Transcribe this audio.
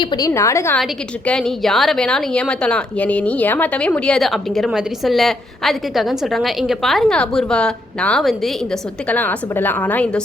இப்படி நாடகம் ஆடிக்கிட்டு இருக்க, நீ யாரை வேணாலும் ஏமாத்தலாம், என்னைய நீ ஏமாத்தவே முடியாது அப்படிங்கிற மாதிரி சொல்ல, அதுக்கு ககன் சொல்றாங்க, இங்க பாருங்க அபூர்வா, நான் வந்து இந்த சொத்துக்கெல்லாம் ஆசைப்படல, ஆனா இந்த